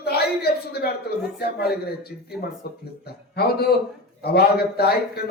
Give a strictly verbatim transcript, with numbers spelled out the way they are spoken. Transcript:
ತಾಯಿ ಎಬ್ಸೋದು ಬ್ಯಾಡ್ತಲ್ಲ ಮುತ್ಯ ಮಾಳಿಗರೆ ಚಿಂತೆ ಮಾಡ್ಕೊತ ನಿಂತ. ಹೌದು. ಅವಾಗ ತಾಯಿ ಕಣ್ಣು.